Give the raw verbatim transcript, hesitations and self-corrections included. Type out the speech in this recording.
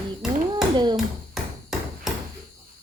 อีกเหมือนเดิม